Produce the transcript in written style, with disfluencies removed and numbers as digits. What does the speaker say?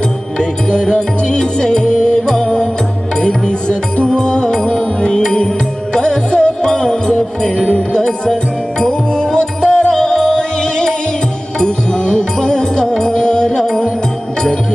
लेकरांची सेवा केलीस तू आई, कस पांग फेडू कस हो उत्तराई, तुझा उपकारा जगी.